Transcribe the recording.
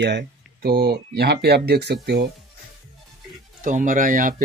है। तो यहाँ पे आप देख सकते हो, तो हमारा यहाँ पे।